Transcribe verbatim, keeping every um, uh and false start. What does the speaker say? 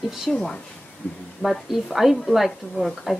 If she wants. But if I like to work, I